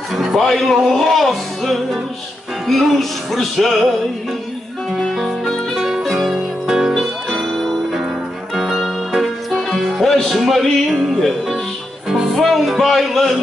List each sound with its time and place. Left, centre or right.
0.1 s music: centre
5.0 s music: centre
6.9 s music: centre